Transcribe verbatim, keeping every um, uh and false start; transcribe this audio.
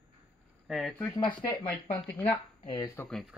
えー、続きまして、まあ、一般的な、えー、ストックに使